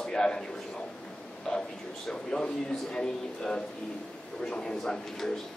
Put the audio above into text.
We add in the original features. So if we don't use any of the original hand-designed features,